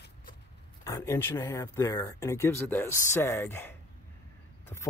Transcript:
An inch and a half there, and it gives it that sag.